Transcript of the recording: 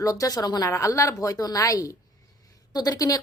লজ্জা শরম হয় না, আর আল্লাহর ভয় তো নাই। তোদেরকে নিয়ে।